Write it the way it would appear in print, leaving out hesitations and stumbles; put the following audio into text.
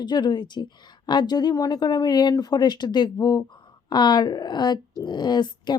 রয়েছে। আর যদি মনে করেন আমি রেন ফরেস্ট দেখব আর।